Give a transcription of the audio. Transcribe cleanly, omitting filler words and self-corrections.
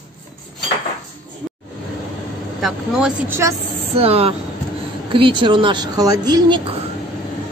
Так, ну а сейчас к вечеру наш холодильник.